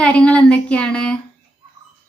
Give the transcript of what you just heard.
കാര്യങ്ങൾ എന്തൊക്കെയാണ്?